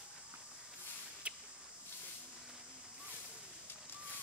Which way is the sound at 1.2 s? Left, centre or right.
Right.